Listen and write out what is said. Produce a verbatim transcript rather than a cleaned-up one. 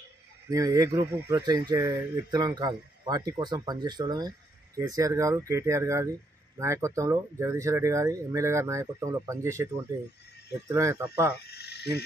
మేము ఏ గ్రూపు ప్రోత్సహించే వ్యక్తులం కాదు, పార్టీ కోసం పనిచేసేవాళ్ళమే. కేసీఆర్ గారు, కేటీఆర్ గారి నాయకత్వంలో, జగదీశ్వర్ రెడ్డి గారి, ఎమ్మెల్యే గారి నాయకత్వంలో పనిచేసేటువంటి వ్యక్తులమే తప్ప మేము.